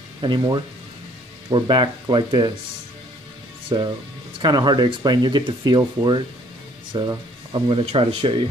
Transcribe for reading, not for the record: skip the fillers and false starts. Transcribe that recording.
anymore. We're back like this. So it's kind of hard to explain. You'll get the feel for it. So I'm going to try to show you.